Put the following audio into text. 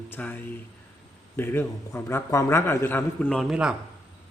ใจ ในเรื่องของความรักความรักอาจจะทำให้คุณนอนไม่หลับ